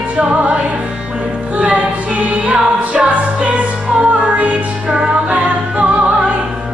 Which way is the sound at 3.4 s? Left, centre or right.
Right.